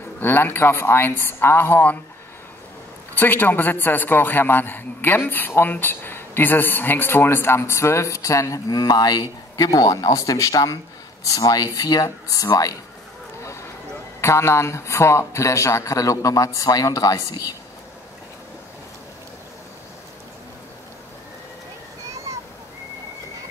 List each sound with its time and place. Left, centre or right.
0.2 s a man's voice: left
3.2 s a man's voice: left
13.4 s a sound: left
14.2 s a man's voice: left